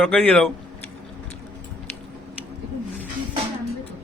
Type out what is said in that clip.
তরকারি দিয়ে দাও।